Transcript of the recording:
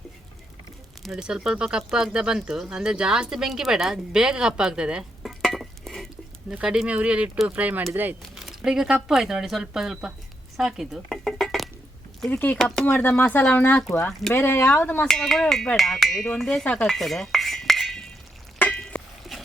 ನೋಡಿ, ಸ್ವಲ್ಪ ಸ್ವಲ್ಪ ಕಪ್ಪು ಆಗ್ತಾ ಬಂತು. ಅಂದರೆ ಜಾಸ್ತಿ ಬೆಂಕಿ ಬೇಡ, ಬೇಗ ಕಪ್ಪಾಗ್ತದೆ. ಇನ್ನು ಕಡಿಮೆ ಉರಿಯಲ್ಲಿಟ್ಟು ಫ್ರೈ ಮಾಡಿದರೆ ಆಯಿತು. ಈಗ ಕಪ್ಪು ಆಯಿತು ನೋಡಿ, ಸ್ವಲ್ಪ ಸ್ವಲ್ಪ ಸಾಕಿದ್ದು. ಇದಕ್ಕೆ ಈ ಕಪ್ಪು ಮಾಡಿದ ಮಸಾಲವನ್ನು ಹಾಕುವ. ಬೇರೆ ಯಾವುದು ಮಸಾಲ ಕೂಡ ಬೇಡ ಹಾಕುವ, ಇದು ಒಂದೇ ಸಾಕಾಗ್ತದೆ.